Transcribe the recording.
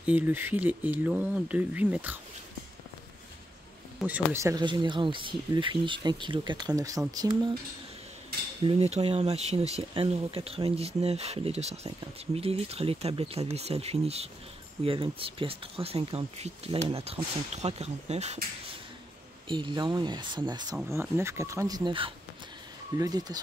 Et le fil est long de 8 mètres. Sur le sel régénérant aussi, le finish 1,89 kg. Le nettoyant en machine aussi 1,99 € les 250 ml. Les tablettes lave-vaisselle finish où il y a 26 pièces 3,58. Là il y en a 35, 3,49. Et là il y en a 120, 9,99. Le détergent.